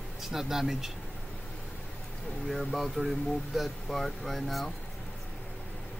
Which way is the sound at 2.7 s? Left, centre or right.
Centre.